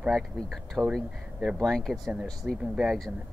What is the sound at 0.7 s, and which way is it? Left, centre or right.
Speech, centre.